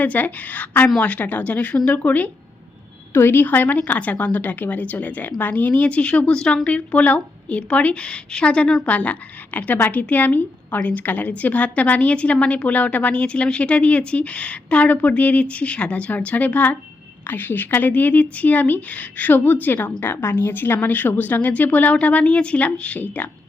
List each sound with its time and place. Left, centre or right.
0.0 s a woman's voice: left